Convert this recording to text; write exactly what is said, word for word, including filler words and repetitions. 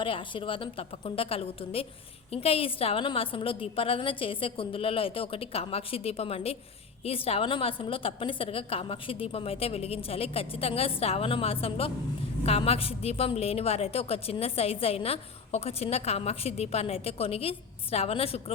ఆశీర్వాదం తప్పకుండా కలుగుతుంది. ఇంకా ఈ శ్రావణ మాసంలో దీపారాధన చేసే కుందులలో అయితే ఒకటి కామాక్షి దీపం అండి. ఈ శ్రావణ మాసంలో తప్పనిసరిగా కామాక్షి దీపం అయితే వెలిగించాలి. ఖచ్చితంగా శ్రావణ మాసంలో కామాక్షి దీపం లేని వారైతే ఒక చిన్న సైజ్ అయినా ఒక చిన్న కామాక్షి దీపాన్ని అయితే కొనిగి శ్రావణ శుక్రవారం.